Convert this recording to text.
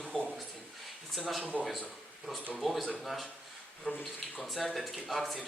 Духовності. І це наш обов'язок, просто обов'язок наш робити такі концерти, такі акції.